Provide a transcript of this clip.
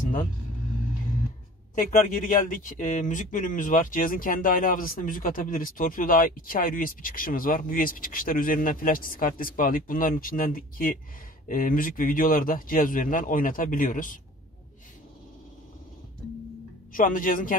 Tekrar geri geldik. Müzik bölümümüz var. Cihazın kendi aile hafızasında müzik atabiliriz. Torpidoda iki ayrı USB çıkışımız var. Bu USB çıkışları üzerinden flash disk, hard disk bağlayıp bunların içindeki müzik ve videoları da cihaz üzerinden oynatabiliyoruz. Şu anda cihazın kendi